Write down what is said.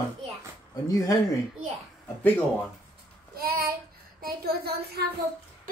Yeah. A new Henry? Yeah. A bigger one? Yeah, like those ones have a